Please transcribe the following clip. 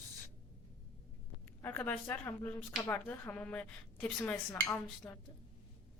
Arkadaşlar, hamurlarımız kabardı. Hamur tepsi mayasını almışlardı.